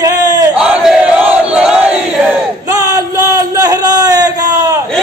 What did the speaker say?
है, आगे और लड़ाई है। लाल लाल लहराएगा।